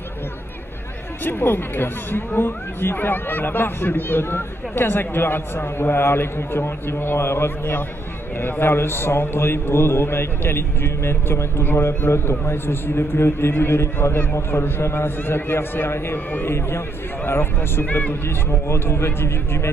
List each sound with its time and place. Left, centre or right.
1.2 s speech: left
11.6 s speech: left
12.1 s speech: left
18.5 s a man's voice: left